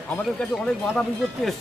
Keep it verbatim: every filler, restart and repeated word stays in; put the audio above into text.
আমাদের কাছে অনেক বাধা বিপত্তি এসছে।